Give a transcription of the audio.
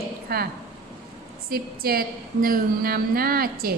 ค่ะ 17 1นำหน้า